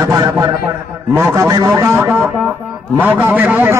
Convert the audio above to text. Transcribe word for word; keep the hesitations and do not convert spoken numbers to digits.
मौका पे मौका, मौका पे मौका।